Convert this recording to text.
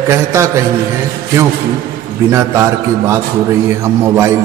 कहता कहीं है, क्योंकि बिना तार के बात हो रही है, हम मोबाइल।